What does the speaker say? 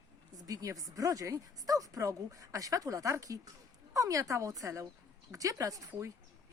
Zbigniew Zbrodzień stał w progu, a światło latarki omiatało celę. Gdzie brat twój?